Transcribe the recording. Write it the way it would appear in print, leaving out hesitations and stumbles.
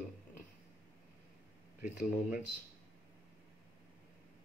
Fetal movements.